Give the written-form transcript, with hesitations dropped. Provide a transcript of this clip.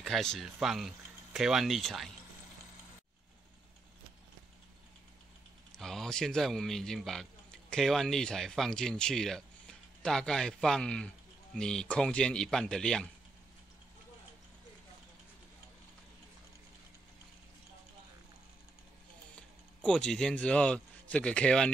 开始放 K1 滤材。好，现在我们已经把 K1 滤材放进去了，大概放你空间一半的量。过几天之后，这个 K1。